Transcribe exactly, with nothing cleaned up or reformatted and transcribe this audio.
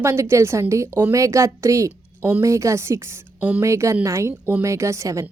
మందికి తెలుసండి omega three, omega six, omega nine, omega seven.